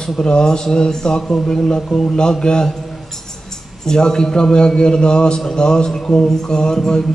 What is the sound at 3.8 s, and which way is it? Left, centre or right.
A man's voice, left.